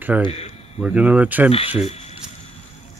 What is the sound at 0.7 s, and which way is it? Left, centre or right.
Speech, centre.